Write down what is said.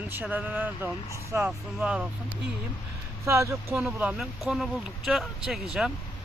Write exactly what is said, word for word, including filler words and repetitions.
Endişelenenler de olmuş. Sağ olsun, var olsun. İyiyim. Sadece konu bulamıyorum. Konu buldukça çekeceğim.